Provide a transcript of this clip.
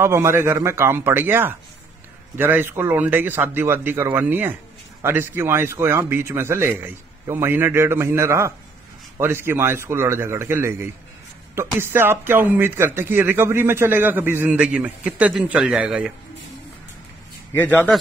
अब हमारे घर में काम पड़ गया, जरा इसको लोंडे की शादी वादी करवानी है, और इसकी माँ इसको यहाँ बीच में से ले गई। तो महीने डेढ़ महीने रहा और इसकी माँ इसको लड़ झगड़ के ले गई। तो इससे आप क्या उम्मीद करते हैं कि ये रिकवरी में चलेगा कभी जिंदगी में? कितने दिन चल जाएगा ये? ये ज्यादा।